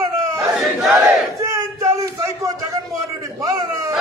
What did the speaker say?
నశించాలి సైకో జగన్మోహన్ రెడ్డి పాలన.